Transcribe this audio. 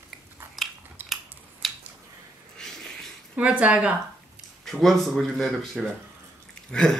我说咋个？吃过的时候就耐的不行了。